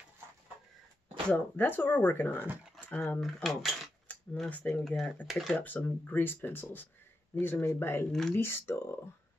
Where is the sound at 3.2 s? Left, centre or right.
Centre.